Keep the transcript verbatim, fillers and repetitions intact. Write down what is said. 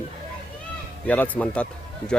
यालाच म्हणतात.